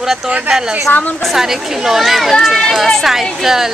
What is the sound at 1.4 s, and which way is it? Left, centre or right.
Speech, centre.